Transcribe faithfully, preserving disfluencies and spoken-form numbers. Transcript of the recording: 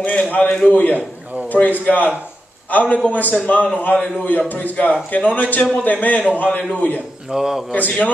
Él, aleluya. Oh. Praise God. Hable con ese hermano, aleluya, praise God. Que no nos echemos de menos, aleluya. Oh, Que si yo no